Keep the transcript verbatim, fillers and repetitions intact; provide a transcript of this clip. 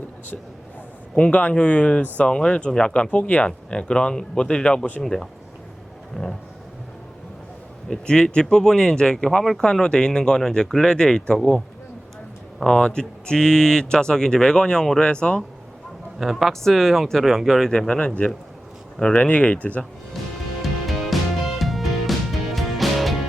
시- 공간 효율성을 좀 약간 포기한, 예, 그런 모델이라고 보시면 돼요. 예. 뒤, 뒷부분이 이제 이렇게 화물칸으로 돼 있는 거는 이제 글래디에이터고, 어, 뒤, 뒷좌석이 이제 왜건형으로 해서, 예, 박스 형태로 연결이 되면은 이제 레니게이트죠.